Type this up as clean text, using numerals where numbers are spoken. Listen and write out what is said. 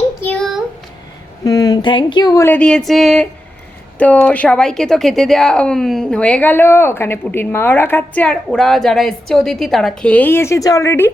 Thank you. Thank you বলে দিয়েছে। তো সবাইকে তো খেতে দেওয়া হয়ে গেল। ওখানে পুটির মা ওরা খাচ্ছে, আর ওরা যারা এসছে অতিথি তারা খেয়েই এসেছে অলরেডি।